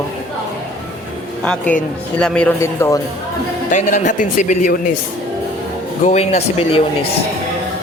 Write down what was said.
Akin, sila meron din doon. Tayo na lang natin si Bilyonis. Going na si Bilyonis.